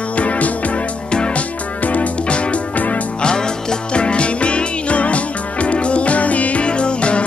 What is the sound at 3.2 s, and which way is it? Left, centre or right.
Music, centre.